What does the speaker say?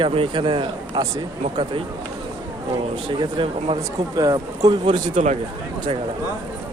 আমি এখানে আছি মক্কাতেই, তো সেক্ষেত্রে আমার কাছে খুবই পরিচিত লাগে জায়গাটা।